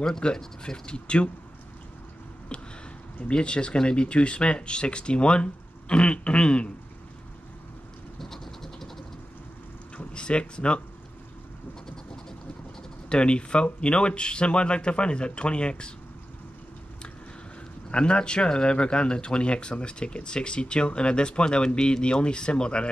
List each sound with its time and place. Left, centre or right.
0.0 s speech: centre
2.5 s a sound: left
3.2 s speech: left
8.2 s train: centre
10.1 s speech: left
13.1 s speech: left
17.9 s speech: left